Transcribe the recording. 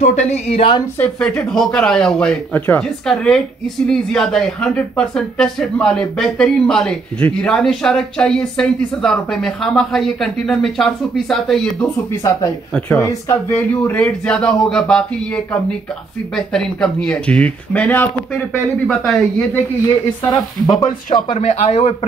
Totally Iran से fitted होकर आया हुआ है। अच्छा। जिसका रेट इसीलिए ज्यादा है, 100% टेस्टेड माल है, बेहतरीन माल है। ईरानी शारक चाहिए 37,000 रुपए में। खामा खा ये कंटेनर में 400 पीस आता है, ये 200 पीस आता है। अच्छा। तो इसका वैल्यू रेट ज्यादा होगा। बाकी ये कंपनी काफी बेहतरीन कंपनी है। ठीक। मैंने आपको फिर पहले भी बताया, ये देखिए ये इस तरह बबल्स शॉपर में आए हुए।